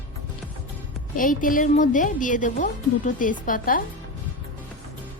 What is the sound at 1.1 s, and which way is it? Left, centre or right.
A woman's voice, left.